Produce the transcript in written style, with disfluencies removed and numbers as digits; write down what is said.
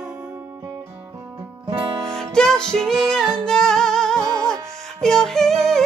Does she know you're here?